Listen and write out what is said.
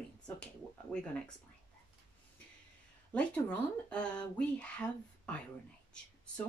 Okay, we're going to explain that. Later on, we have Iron Age. So